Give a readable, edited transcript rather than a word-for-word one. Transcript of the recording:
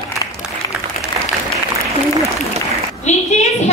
Which is